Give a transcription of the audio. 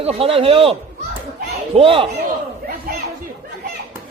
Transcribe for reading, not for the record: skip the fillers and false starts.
계속 하나 해요. 좋아.